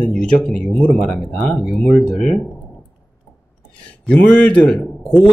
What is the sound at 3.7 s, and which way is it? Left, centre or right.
A man's voice, centre.